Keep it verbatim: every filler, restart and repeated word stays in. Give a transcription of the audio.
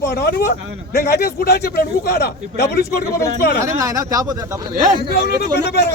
నువ్వు నేను కట్టేసుకుంటా అని చెప్పినా నువ్వు కాడా డబ్బులు ఇచ్చుకోడు ఉంచుకోడా? సరే నాయన, తేపోతే డబ్బులు. ఏ? నువ్వెవరు పెద్ద పేరు.